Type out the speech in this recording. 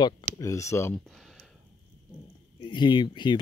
Is he